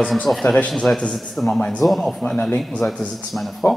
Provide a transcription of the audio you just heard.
Auf der rechten Seite sitzt immer mein Sohn, auf meiner linken Seite sitzt meine Frau.